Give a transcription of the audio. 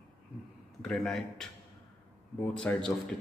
Granite, both sides of kitchen.